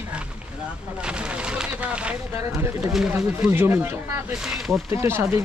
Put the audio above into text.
আর এটা কিন্তু থাকবে ফুল জমিনটা, প্রত্যেকটার সাথে।